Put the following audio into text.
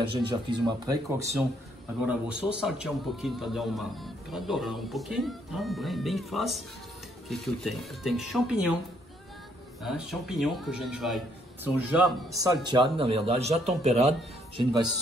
A gente já fez uma pré-cocção, agora vou só saltear um pouquinho para dourar um pouquinho, tá? Bem, bem fácil. O que que eu tenho? Eu tenho champignon, tá? Champignon que a gente vai, são já salteados, na verdade, já temperados. A gente vai